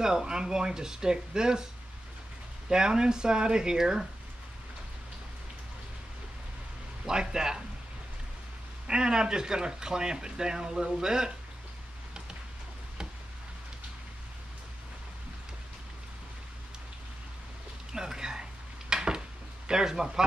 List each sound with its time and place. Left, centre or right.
0.0 s speech: centre
2.7 s speech: centre
7.1 s speech: centre
8.8 s speech: centre
17.9 s a sound: centre
19.7 s speech: centre